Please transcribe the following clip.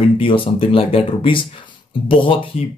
और something like that rupees. बहुत ही